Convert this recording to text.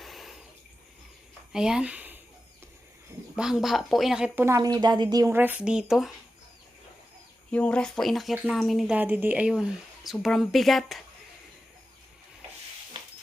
Ayan. Bahang-baha po, inakyat po namin ni Daddy D yung ref dito. Yung ref po inakyat namin ni Daddy D. Ayun. Sobrang bigat.